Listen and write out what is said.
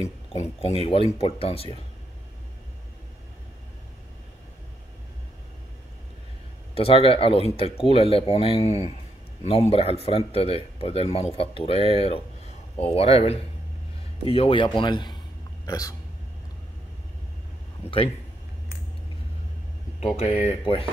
con igual importancia. Usted sabe que a los intercoolers le ponen nombres al frente de, pues, del manufacturero o whatever. Y yo voy a poner eso. Ok. Un toque, pues,